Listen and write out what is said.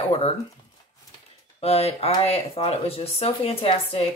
Ordered, but I thought it was just so fantastic.